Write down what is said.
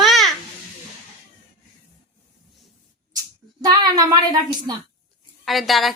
দাঁড়া না, মারে ডাকিস না। আরে দাঁড়া।